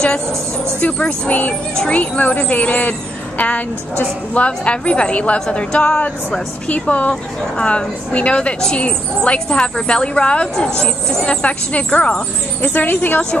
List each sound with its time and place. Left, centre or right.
0.7 s a woman's voice: left
12.6 s a woman's voice: left